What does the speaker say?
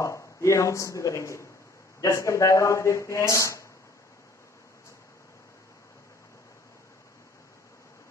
ये हम सिद्ध करेंगे। जैसे कि हम डायग्राम में देखते हैं।